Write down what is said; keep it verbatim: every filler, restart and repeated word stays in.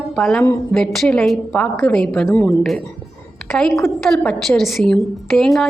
பழம், வெற்றிலை, பாக்கு வைப்பதும் உண்டு. கைக்குத்தல் பச்சரிசியும் தேங்காய்.